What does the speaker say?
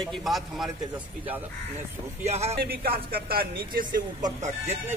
की बात हमारे तेजस्वी यादव ने शुरू किया है। विकास करता है नीचे से ऊपर तक, जितने।